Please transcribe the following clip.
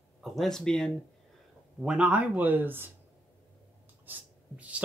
A lesbian. When I was